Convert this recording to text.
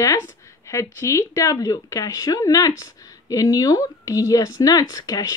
S H E W, cashew nuts. N U T S, nuts. Cashew.